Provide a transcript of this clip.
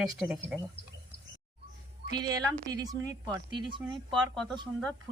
রেস্টে রেখে দেবো। ফিরে এলাম 30 মিনিট পর। 30 মিনিট পর কত সুন্দর।